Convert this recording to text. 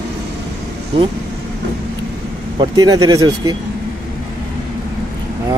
पड़ती ना तेरे से उसकी। हाँ।